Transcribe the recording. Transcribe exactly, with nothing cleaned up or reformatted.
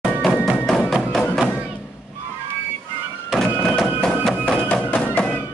(no speech)